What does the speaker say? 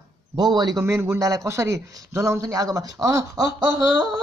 बाहुबलीको main गुन्डालाई कसरी जलाउँछ नि आगोमा।